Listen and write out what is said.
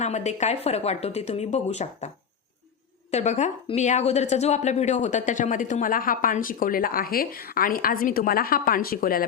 पानामध्ये काय फरक वाटतो ते तुम्ही बघू शकता. तर बघा, मी या अगोदरचा जो आपला व्हिडिओ होता त्याच्यामध्ये तुम्हाला हा पान शिकवलेला आहे आणि आज मी तुम्हाला हा पान शिकवलेला.